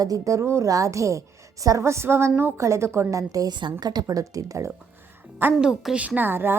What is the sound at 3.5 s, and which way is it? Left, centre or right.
A woman's voice, right.